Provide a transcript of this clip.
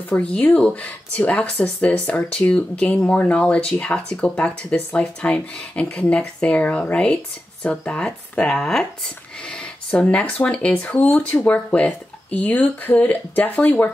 For you to access this or to gain more knowledge, you have to go back to this lifetime and connect there, all right? So that's that. So next one is who to work with. You could definitely work